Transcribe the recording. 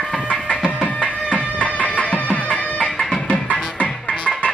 (no speech)